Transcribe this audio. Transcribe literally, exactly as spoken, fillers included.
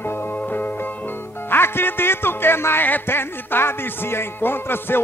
Acredito que na eternidade se encontra seu